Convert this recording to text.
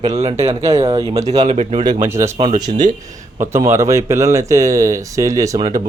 పిల్లలు అంటే కనుక ఈ మధ్యకాలంలో పెట్టిన వీడియోకి మంచి రెస్పాండ్ వచ్చింది. మొత్తం 60 పిల్లల్ని అయితే సేల్ చేసామంటే.